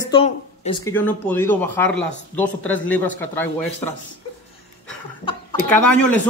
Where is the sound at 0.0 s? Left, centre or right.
Centre.